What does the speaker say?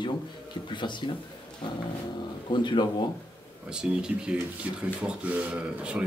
Qui est plus facile. Comment tu la vois? C'est une équipe qui est très forte sur les